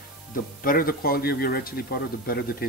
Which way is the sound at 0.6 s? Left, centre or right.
Left.